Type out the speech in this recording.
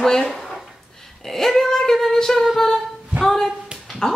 With if you like it, then you should have put it on it.